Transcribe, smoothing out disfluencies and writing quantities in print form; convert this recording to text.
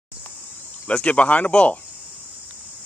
Let's get behind the ball.